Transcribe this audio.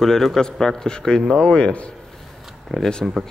Kuleriukas praktiškai naujas. Galėsim.